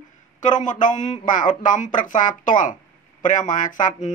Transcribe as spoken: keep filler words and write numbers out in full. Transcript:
ក្រុមឧត្តមបាទឧត្តមប្រឹក្សាផ្ទាល់ព្រះមហាក្សត្រ។